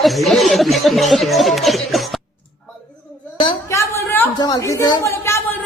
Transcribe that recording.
क्या बोल रहे हो? तुमच्या मालकीचं आहे? बोलो, क्या बोल?